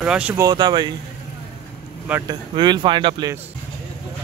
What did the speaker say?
Rush बहुत है भाई, but we will find a place.